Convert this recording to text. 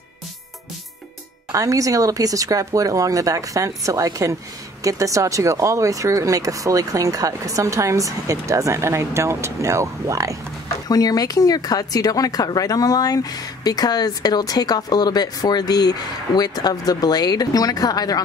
I'm using a little piece of scrap wood along the back fence so I can get the saw to go all the way through and make a fully clean cut, because sometimes it doesn't and I don't know why. When you're making your cuts, you don't want to cut right on the line because it'll take off a little bit for the width of the blade. You want to cut either on